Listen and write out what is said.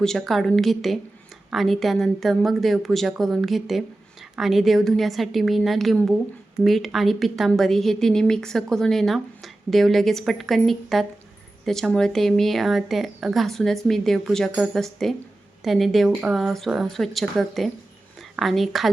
पूजा काढून घेते आणि त्यानंतर मग देवपूजा करून घेते. आणि देवधुण्यासाठी मी ना लिंबू, मीठ आणि पितांबरी हे तिन्ही मिक्स करून आहे ना देव लगेच पटकन निघतात. त्याच्यामुळे ते मी ते घासूनच मी देवपूजा करत असते. त्याने देव स्वच्छ करते. आणि.